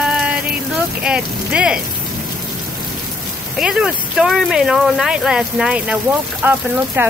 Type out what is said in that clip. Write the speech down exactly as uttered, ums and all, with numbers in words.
Look at this. I guess it was storming all night last night, and I woke up and looked out.